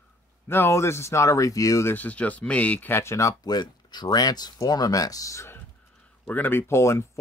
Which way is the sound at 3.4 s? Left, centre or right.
Left.